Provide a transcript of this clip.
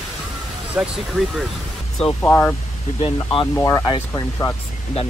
Sexy creepers. So far, we've been on more ice cream trucks than